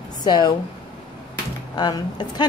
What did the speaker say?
So it's kind